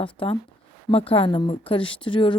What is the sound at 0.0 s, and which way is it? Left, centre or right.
Speech, left.